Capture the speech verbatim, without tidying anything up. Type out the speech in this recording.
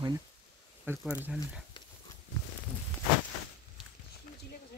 होइन, अलिक पर जानु न।